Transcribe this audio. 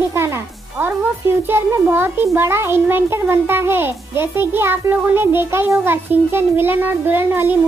दिखाना। और वो फ्यूचर में बहुत ही बड़ा इन्वेंटर बनता है, जैसे कि आप लोगों ने देखा ही होगा शिनचैन विलन और दुल्हन वाली।